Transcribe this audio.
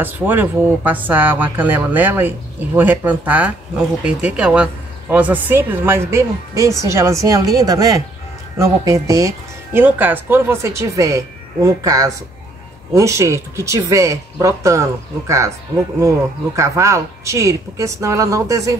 As folhas, eu vou passar uma canela nela e vou replantar, não vou perder, que é uma rosa simples, mas bem, bem singelazinha, linda, né? Não vou perder. E no caso, quando você tiver, no caso, o enxerto que tiver brotando, no caso, no cavalo, tire, porque senão ela não desenvolve.